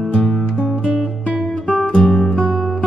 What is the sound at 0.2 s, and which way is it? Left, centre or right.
Music, centre.